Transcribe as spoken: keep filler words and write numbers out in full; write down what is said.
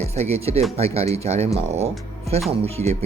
ဆိုင်ကယ်ချစ်တဲ့ biker တွေကြားထဲမှာရောဆွဲဆောင်မှုရှိတဲ့